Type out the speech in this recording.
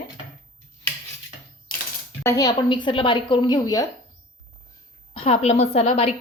आता हे आपण मिक्सरला बारीक करून घेऊयात. हा आपला मसाला बारीक.